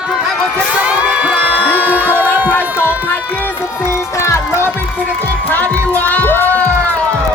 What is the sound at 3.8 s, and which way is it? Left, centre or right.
Music, left.